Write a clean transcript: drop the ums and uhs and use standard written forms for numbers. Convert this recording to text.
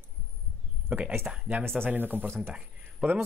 Ok, ahí está, ya me está saliendo con porcentaje. Podemos